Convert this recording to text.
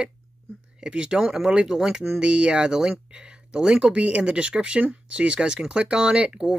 If you don't, I'm going to leave the link in the link will be in the description, so you guys can click on it, go